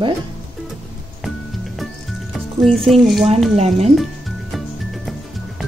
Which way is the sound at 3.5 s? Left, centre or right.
Right.